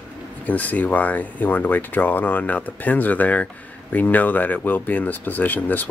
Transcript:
You can see why he wanted to wait to draw it on. Now the pins are there. We know that it will be in this position. This